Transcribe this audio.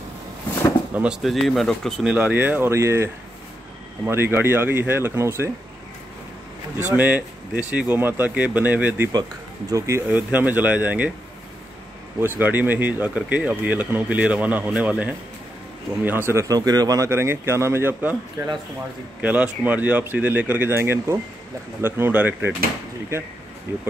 नमस्ते जी, मैं डॉक्टर सुनील आर्य और ये हमारी गाड़ी आ गई है लखनऊ से, जिसमें देसी गौमाता के बने हुए दीपक जो कि अयोध्या में जलाए जाएंगे वो इस गाड़ी में ही जा कर के अब ये लखनऊ के लिए रवाना होने वाले हैं। तो हम यहाँ से लखनऊ के लिए रवाना करेंगे। क्या नाम है जी आपका? कैलाश कुमार जी। कैलाश कुमार जी, आप सीधे लेकर के जाएंगे इनको लखनऊ डायरेक्टरेट में, ठीक है। ये।